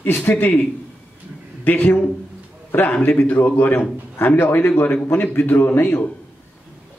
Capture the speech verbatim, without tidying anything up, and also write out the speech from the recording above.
स्थिति देख्यौँ र हामीले विद्रोह गर्यौँ। हामीले अहिले गरेको पनि विद्रोह नै हो।